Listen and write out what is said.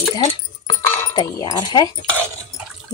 इधर तैयार है।